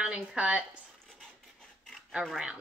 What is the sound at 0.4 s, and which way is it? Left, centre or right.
Speech, right.